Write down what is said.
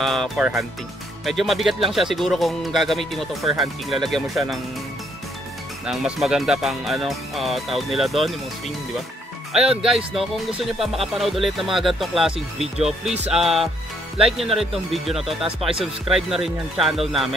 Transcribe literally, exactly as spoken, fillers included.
Uh, for hunting. Medyo mabigat lang siya siguro kung gagamitin mo to for hunting, lalagyan mo siya ng ng mas maganda pang ano, uh, tawag nila doon, yung mga swing, di ba? Ayun guys, no, kung gusto niyo pa makapanood ulit ng mga ganitong klaseng video, please uh, like niyo na rin tong video na to, tapos paki-subscribe na rin yung channel namin.